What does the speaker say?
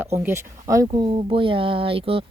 옮겨. 아이고 뭐야 이거.